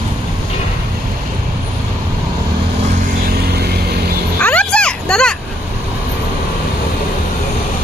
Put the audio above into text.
Aram se, dada.